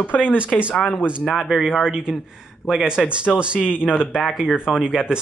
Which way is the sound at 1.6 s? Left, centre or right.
Centre.